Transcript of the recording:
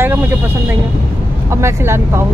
मुझे पसंद नहीं है, अब मैं खिला नहीं पाऊँगी।